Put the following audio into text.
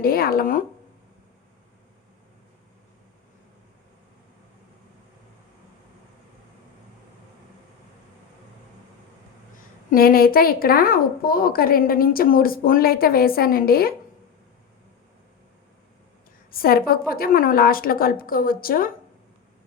అల్లము. నేనైతే ఇక్కడ ఉప్పు ఒక 2 నుంచి 3 స్పూన్లు అయితే వేసానండి. సరిపోకపోతే మనం లాస్ట్లో కలుపుకోవచ్చు.